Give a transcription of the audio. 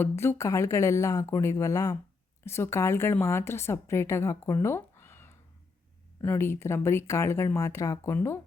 ಮೊದಲು ಕಾಳುಗಳೆಲ್ಲ ಹಾಕ್ಕೊಂಡಿದ್ವಲ್ಲ, ಸೊ ಕಾಳುಗಳು ಮಾತ್ರ ಸಪ್ರೇಟಾಗಿ ಹಾಕ್ಕೊಂಡು ನೋಡಿ, ಈ ಥರ ಬರೀ ಕಾಳುಗಳು ಮಾತ್ರ ಹಾಕ್ಕೊಂಡು.